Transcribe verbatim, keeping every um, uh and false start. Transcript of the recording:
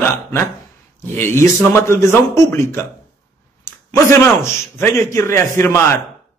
Né? E isso numa televisão pública. Meus irmãos, venho aqui reafirmar.